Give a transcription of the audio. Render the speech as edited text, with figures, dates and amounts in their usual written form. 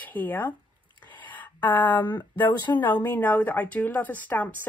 Here. Those who know me know that I do love a stamp set.